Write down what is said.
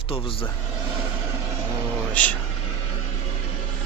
Avtobusda. Xo'sh.